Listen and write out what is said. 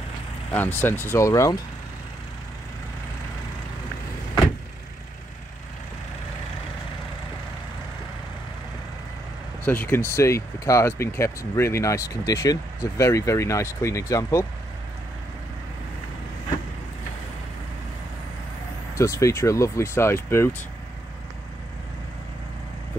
And sensors all around. So as you can see, the car has been kept in really nice condition. It's a very, very nice clean example. It does feature a lovely sized boot for